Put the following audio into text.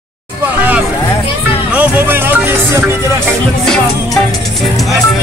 Palavras. Não vamos enaltecer a pederastia nesse bagulho.